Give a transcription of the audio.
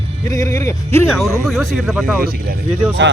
இருங்க இருங்க இருங்க இருங்க. அவர் ரொம்ப யோசிக்கிறத பார்த்தா அவர் யோசிக்கிறாரு. எதையோ.